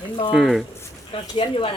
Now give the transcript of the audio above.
เห็นบ่ ก็เขียนอยู่ว่า